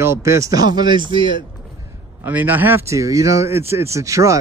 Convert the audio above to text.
All pissed off when they see it. I mean, I have to, you know, it's a truck.